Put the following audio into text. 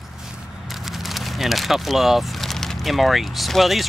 And a couple of MREs. Well, these